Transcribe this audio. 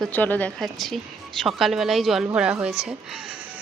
তো চলো দেখাচ্ছি, সকালবেলায় জল ভরা হয়েছে।